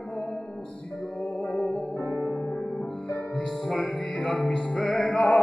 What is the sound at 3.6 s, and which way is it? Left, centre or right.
Music, centre.